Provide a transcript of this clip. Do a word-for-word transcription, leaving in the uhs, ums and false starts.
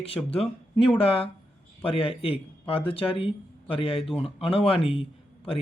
एक शब्द निवडा. पर्याय एक पादचारी, पर्याय दोन अनवाणी. पर्याय.